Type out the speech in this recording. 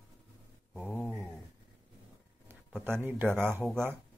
ओ पता नहीं डरा होगा।